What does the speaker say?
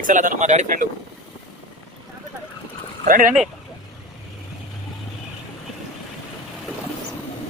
అతను మా daddy friend. రండి రండి.